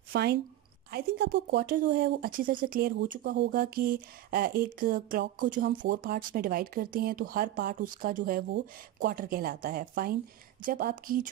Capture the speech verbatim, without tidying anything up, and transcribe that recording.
Fine. I think आपको quarter जो है वो अच्छी तरह से क्लियर हो चुका होगा कि एक क्लॉक को जो हम फोर पार्ट्स में डिवाइड करते हैं तो हर पार्ट उसका जो है वो क्वार्टर कहलाता है। फाइन। जब आपकी।